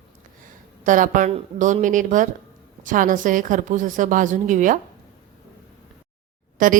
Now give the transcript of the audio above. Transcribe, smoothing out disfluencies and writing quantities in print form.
तर आपण 2 मिनिटभर छान असं हे खरपूस असं भाजून घेऊया. तर.